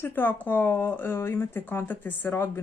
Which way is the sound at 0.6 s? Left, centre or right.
Left.